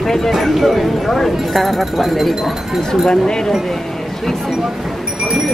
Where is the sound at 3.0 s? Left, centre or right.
Left.